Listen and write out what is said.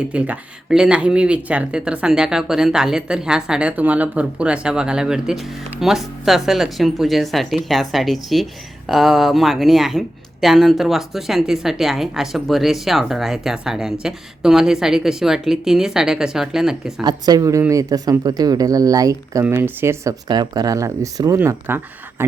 येतील का? म्हणजे नाही, मी विचारते. तर संध्याकाळपर्यंत आले तर ह्या साड्या तुम्हाला भरपूर अशा बघायला भेटतील. मस्त असं लक्ष्मीपूजेसाठी ह्या साडीची मागणी आहे. त्यानंतर वास्तुशांतीसाठी आहे. अशा बरेचसे ऑर्डर आहेत त्या साड्यांचे. तुम्हाला ही साडी कशी वाटली, तिन्ही साड्या कशा वाटल्या नक्की सांगा. आजचा व्हिडिओ मी इथं संपवते. व्हिडिओला like, comment, share, subscribe करायला विसरू नका. आणि